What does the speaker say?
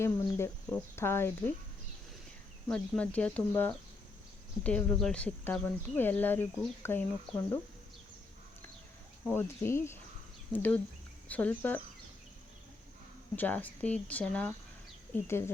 ಮುಂದೆ ಹೋಗ್ತಾ ಇದ್ವಿ. ಮಧ್ಯ ಮಧ್ಯ ತುಂಬ ದೇವ್ರುಗಳು ಸಿಗ್ತಾ ಬಂತು. ಎಲ್ಲರಿಗೂ ಕೈ ಮುಕ್ಕೊಂಡು ಹೋದ್ವಿ. ಇದು ಸ್ವಲ್ಪ ಜಾಸ್ತಿ ಜನ ಇದ್ದಿದ್ದರಿಂದ.